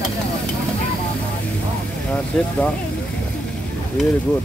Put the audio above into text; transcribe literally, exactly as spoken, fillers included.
That's it, bro. Really good.